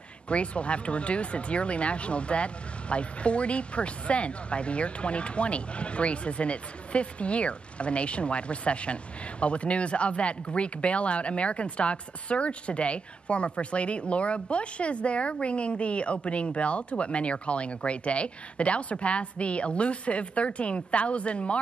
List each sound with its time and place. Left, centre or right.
0.3 s speech: left